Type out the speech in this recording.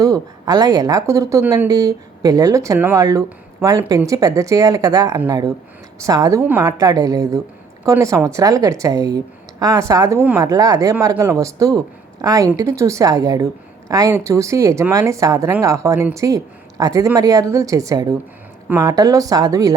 అలా ఎలా కుదురుతుందండి? పిల్లలు చిన్నవాళ్ళు, వాళ్ళని పెంచి పెద్ద చేయాలి కదా అన్నాడు. సాధువు మాట్లాడలేదు. కొన్ని సంవత్సరాలు గడిచాయి. ఆ సాధువు మరలా అదే మార్గంలో వస్తూ ఆ ఇంటిని చూసి ఆగాడు. ఆయన చూసి యజమాని సాదరంగా ఆహ్వానించి అతిథి మర్యాదలు చేశాడు. మాటల్లో సాధువు ఇలా.